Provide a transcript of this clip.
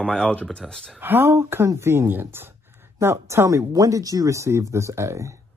On my algebra test. How convenient. Now, tell me, when did you receive this A?